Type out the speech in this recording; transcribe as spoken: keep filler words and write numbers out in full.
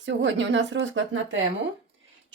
Сьогодні у нас розклад на тему.